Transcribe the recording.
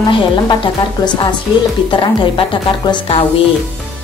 Helm pada Cargloss asli lebih terang daripada Cargloss KW.